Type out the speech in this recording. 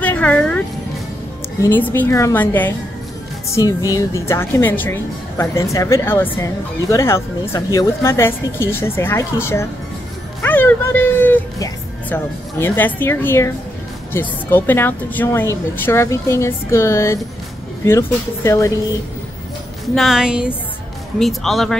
Haven't heard, you need to be here on Monday to view the documentary by Vince Everett Ellison, Will You Go to Hell For Me? So I'm here with my bestie, Keisha. Say hi, Keisha. Hi, everybody. Yes. So me and bestie are here, just scoping out the joint, make sure everything is good. Beautiful facility, nice, meets all of our